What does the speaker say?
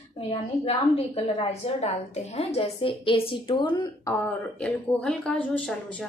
यानी ग्राम डीकलराइजर डालते हैं, जैसे एसीटोन और एल्कोहल का जो सॉल्यूशन।